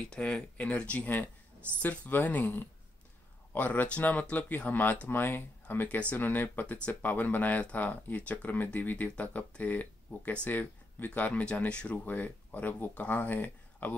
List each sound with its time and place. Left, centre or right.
0.1 s speech: centre